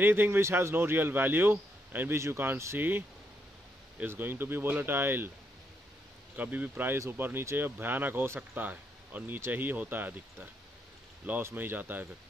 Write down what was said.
Anything which has no real value and which you can't see is going to be volatile. कभी भी price ऊपर नीचे भयानक हो सकता है और नीचे ही होता है अधिकतर, लॉस में ही जाता है व्यक्ति।